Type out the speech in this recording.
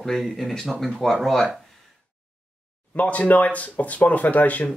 And it's not been quite right. Martin Knight of the Spinal Foundation.